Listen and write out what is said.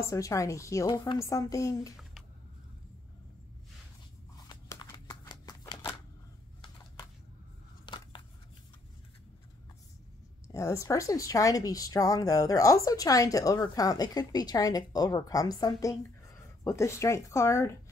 Also trying to heal from something. Yeah, this person's trying to be strong, though. They're also trying to overcome. They could be trying to overcome something with the Strength card.